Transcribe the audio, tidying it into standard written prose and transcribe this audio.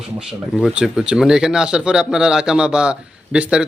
সমস্যা নাই। বুঝছি বুঝছি, মানে এখানে আসার পরে আপনার আর আকামা বা বিস্তারিত।